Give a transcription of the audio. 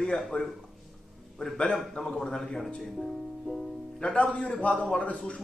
ഒരു ബലം നമുക്കവിടെ നൽകുകയാണ് ചെയ്യുന്നത്. രണ്ടാമത് ഈ ഒരു ഭാഗം വളരെ സൂക്ഷ്മ.